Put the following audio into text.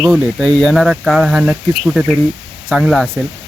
राबवले तर येणारा काळ हा नक्कीच कुठेतरी चांगला असेल.